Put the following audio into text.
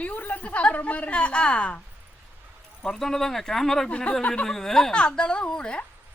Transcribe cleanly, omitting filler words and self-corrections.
வெளியூர்ல இருந்து சாப்பிடுற மாதிரி இருக்கு. புறத்தாண்ட தாங்க, கேமரா பின்னாடி தான் வீடு இருக்குது. அந்த அளவு வீடு.